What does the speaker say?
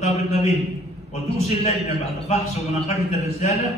المرتبطة به. وتوصي اللجنة بعد فحص ومناقشة الرسالة.